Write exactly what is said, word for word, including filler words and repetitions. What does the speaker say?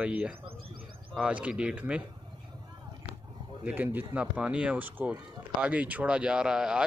रही है आज की डेट में, लेकिन जितना पानी है उसको आगे ही छोड़ा जा रहा है।